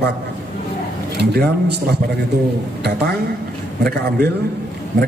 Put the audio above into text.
Kemudian setelah barang itu datang, mereka ambil, mereka.